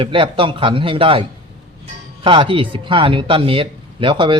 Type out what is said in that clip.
แรกต้องขันให้ได้ ค่าที่ 15 นิวตันเมตร แล้วค่อยไป